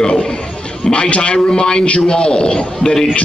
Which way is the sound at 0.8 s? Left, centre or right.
Left.